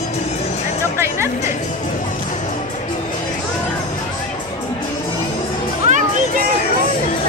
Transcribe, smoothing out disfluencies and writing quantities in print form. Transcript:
Qa ineffes.